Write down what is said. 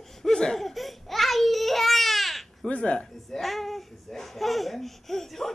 Who is that? Who is that? Is that Calvin?